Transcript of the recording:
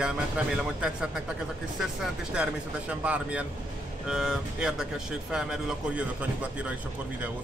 Remélem, hogy tetszett nektek ez a kis szösszenet, és természetesen bármilyen érdekesség felmerül, akkor jövök a Nyugatira, és akkor videózok.